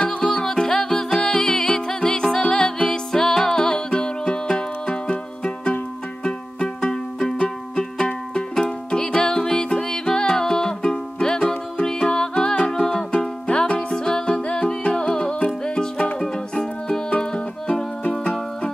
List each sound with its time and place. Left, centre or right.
0.0 s music: centre
5.1 s music: left
6.2 s music: centre